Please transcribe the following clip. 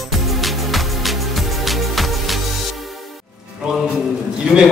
그런 이름에.